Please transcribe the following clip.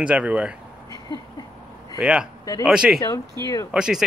Everywhere. But yeah. That is so cute. Oshi, say